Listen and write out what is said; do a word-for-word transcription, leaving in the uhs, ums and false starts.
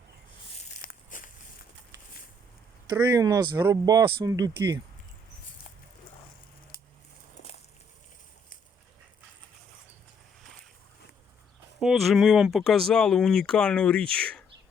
Три у нас гроба сундуки. Отже, ми вам показали унікальну річ.